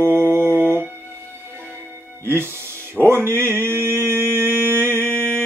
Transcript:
一緒に。